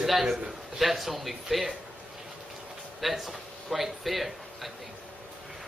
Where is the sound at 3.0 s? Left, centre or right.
Centre.